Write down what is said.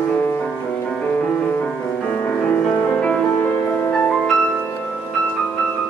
(no speech)